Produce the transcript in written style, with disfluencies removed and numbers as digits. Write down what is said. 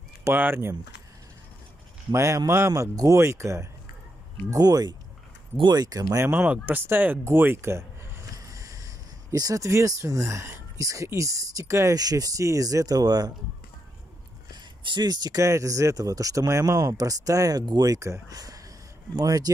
Парнем. Моя мама гойка. Гойка. Моя мама простая гойка. И, соответственно, истекающее все из этого, все истекает из этого, то, что моя мама простая гойка. Мой отец.